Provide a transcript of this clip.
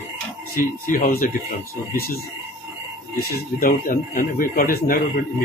See how is the difference. So this is without, and we call this narrow band.